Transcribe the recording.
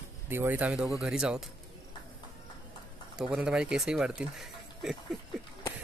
दिवाळीत आम्ही दोघं घरीच आहोत, तोपर्यंत माझे केसही वाढतील.